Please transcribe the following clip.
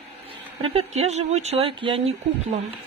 Ребятки, я живой человек, я не кукла.